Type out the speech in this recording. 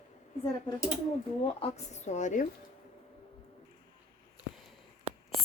І зараз переходимо до аксесуарів.